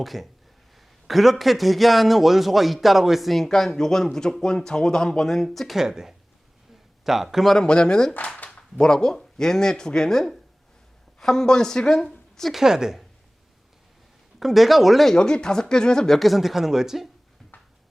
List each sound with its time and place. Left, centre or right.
0.0 s a man's voice: centre
7.5 s speech: centre
12.5 s a man's voice: centre
14.3 s a man's voice: centre
15.1 s speech: centre
16.1 s a man's voice: centre
17.5 s a sound: left